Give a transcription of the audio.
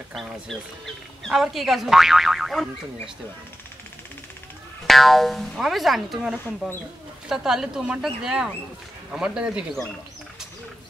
কাজ হয়েছে। আবার কি কাজ হলো? আমি তো নিয়ে আসতে পারি না। আমি জানি তুমি এরকম বলবো। তা তাহলে তোমারটা দেও। আমারটা নিয়ে কি করবা?